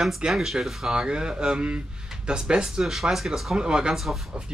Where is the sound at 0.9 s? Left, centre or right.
Right.